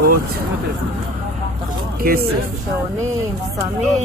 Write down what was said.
כסף. שעונים, סמים.